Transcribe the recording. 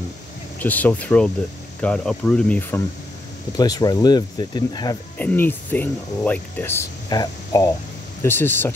Just so thrilled that God uprooted me from the place where I lived that didn't have anything like this at all. This is such